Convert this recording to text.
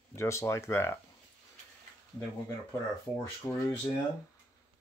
Just like that. Then we're going to put our 4 screws in.